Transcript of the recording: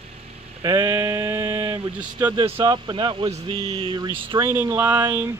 And we just stood this up, and that was the restraining line.